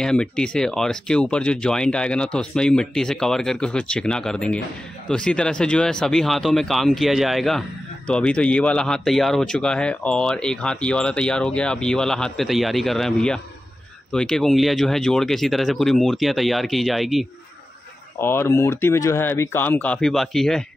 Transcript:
है मिट्टी से, और इसके ऊपर जो जॉइंट आएगा ना तो उसमें भी मिट्टी से कवर करके उसको चिकना कर देंगे। तो इसी तरह से जो है सभी हाथों में काम किया जाएगा। तो अभी तो ये वाला हाथ तैयार हो चुका है और एक हाथ ये वाला तैयार हो गया। अब ये वाला हाथ पे तैयारी कर रहे हैं भैया। तो एक एक उंगलियां जो है जोड़ के इसी तरह से पूरी मूर्तियां तैयार की जाएगी। और मूर्ति में जो है अभी काम काफ़ी बाकी है।